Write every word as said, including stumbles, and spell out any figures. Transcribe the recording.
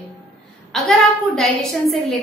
अगर आपको डाइजेशन से रिलेटेड।